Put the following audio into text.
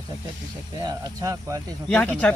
सकते हैं, पी सकते हैं, अच्छा क्वालिटी। यहाँ की चाय।